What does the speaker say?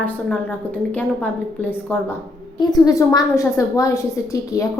Personal রাখো, তুমি কেন পাবলিক প্লেস করবা? কিছু কিছু মানুষ আছে বয়স হয়েছে ঠিকই, এখন।